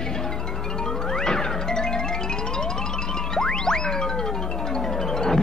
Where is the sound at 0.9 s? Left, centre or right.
Centre.